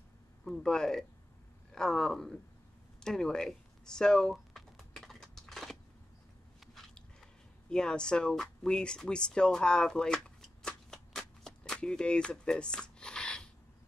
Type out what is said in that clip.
But anyway, so yeah, so we still have like a few days of this.